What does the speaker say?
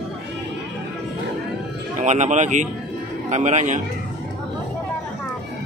Yang warna apa lagi? Kameranya.